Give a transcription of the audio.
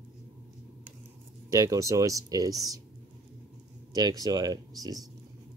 Dakosaurus is.